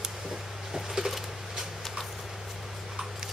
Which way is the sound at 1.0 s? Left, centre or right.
Right.